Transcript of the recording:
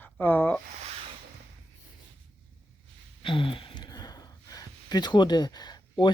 Підходить.